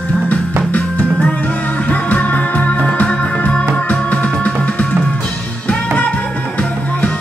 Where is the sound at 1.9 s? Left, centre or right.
Left.